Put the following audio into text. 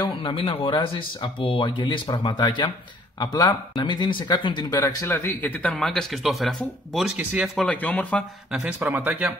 Να μην αγοράζεις από αγγελίες πραγματάκια. Απλά να μην δίνεις σε κάποιον την υπεραξία, δηλαδή γιατί ήταν μάγκας και στο έφερε, αφού μπορείς και εσύ εύκολα και όμορφα να φέρνεις πραγματάκια.